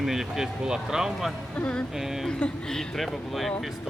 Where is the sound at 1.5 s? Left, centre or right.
Centre.